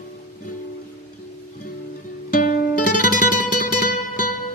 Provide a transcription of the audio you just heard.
(no speech)